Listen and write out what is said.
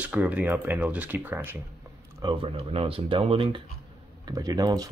Screw everything up and it'll just keep crashing over and over. Now it's in downloading. Go back to your downloads.